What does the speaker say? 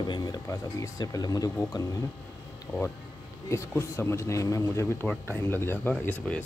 है मेरे पास अभी, इससे पहले मुझे वो करना है और इसको समझने में मुझे भी थोड़ा टाइम लग जाएगा, इस वजह से।